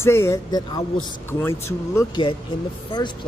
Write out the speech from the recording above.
Said that I was going to look at in the first place.